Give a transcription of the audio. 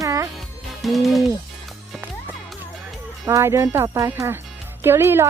คะ นี่ ไปเดินต่อไปค่ะ เกลลี่รอ